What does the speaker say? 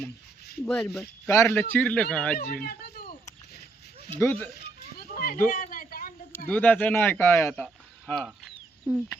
बर बर. कारलं चिरलं का आजी? दूध दुधाचं नाही काय आता. हा. हम्म.